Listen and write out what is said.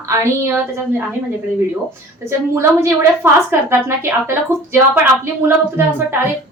आणि त्याच्यात म्हणजे आहे माझ्याकडे व्हिडिओ, त्याच्यात मुलं म्हणजे एवढ्या फास्ट करतात ना की आपल्याला खूप, जेव्हा आपण आपली मुलं बघतो तेव्हा असं वाटतं, अरे.